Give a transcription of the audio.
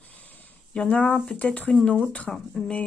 Il y en a peut-être une autre, mais